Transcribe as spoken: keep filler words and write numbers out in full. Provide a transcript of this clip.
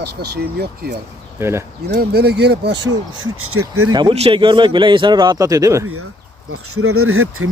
Başka şeyim yok ki ya. Öyle. İnan böyle gelip bak şu, şu çiçekleri Ya bu çiçeği görmek bile insanı rahatlatıyor değil mi? Ya. Bak şuraları hep temiz.